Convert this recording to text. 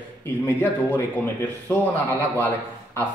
il mediatore come persona alla quale